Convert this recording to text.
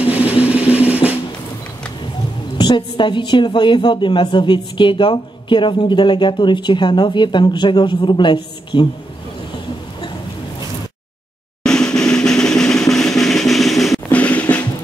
Przedstawiciel wojewody mazowieckiego, kierownik delegatury w Ciechanowie, pan Grzegorz Wróblewski.